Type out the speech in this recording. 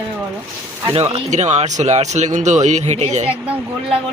বলো। যেরকম আরশোলা, আরশোলা কিন্তু ওই হেঁটে যায়। একদম গোল্লা।